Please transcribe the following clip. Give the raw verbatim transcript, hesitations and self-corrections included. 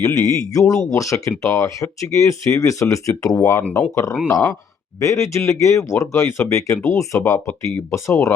ಯಲ್ಲಿ ಏಳು ವರ್ಷಕ್ಕಿಂತ ಹೆಚ್ಚಿಗೆ ಸೇವೆ ಸಲ್ಲಿಸುತ್ತಿರುವ ನೌಕರರನ್ನ ಬೇರೆ ಜಿಲ್ಲೆಗೆ ವರ್ಗಾಯಿಸಬೇಕೆಂದು ಸಭಾಪತಿ ಬಸವರಾಜ.